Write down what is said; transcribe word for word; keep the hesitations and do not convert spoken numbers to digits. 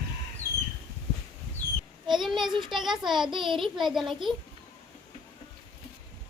এই যে মেসেজটা গেছে, দে রিপ্লাই দে নাকি।